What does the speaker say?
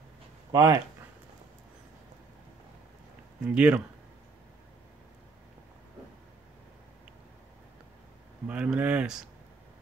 Quiet. And get him. Bite him in the ass.